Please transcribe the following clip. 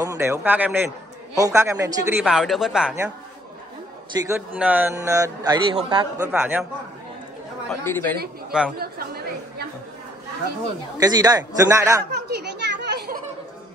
Để hôm khác em lên. Hôm khác em lên, chị cứ đi vào đỡ vất vả nhá. Chị cứ ấy đi, hôm khác vất vả nhá. Đi đi về đi. Vâng. Cái gì đây? Dừng lại đã. Không, chỉ về nhà thôi.